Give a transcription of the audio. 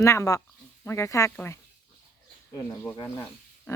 น้ำบ่มันก็คักเลย เออน่ะบ่กันน้ำ